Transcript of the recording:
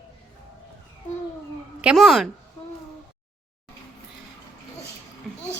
কেমন?